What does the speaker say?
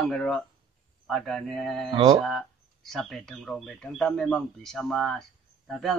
Angger padane sabedeng rong bedeng ta memang bisa, Mas. Tapi.